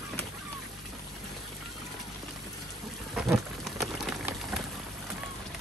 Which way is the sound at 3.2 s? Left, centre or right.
Centre.